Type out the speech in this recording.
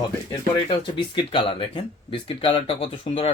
হবে। এরপরে এটা হচ্ছে বিস্কিট কালার, দেখেন বিস্কিট কালারটা কত সুন্দর।